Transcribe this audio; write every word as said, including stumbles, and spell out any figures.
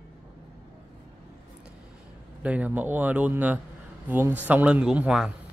Đây là mẫu đôn vuông song lân gốm hoàn.